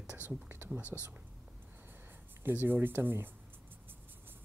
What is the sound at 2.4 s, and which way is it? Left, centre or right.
Speech, right.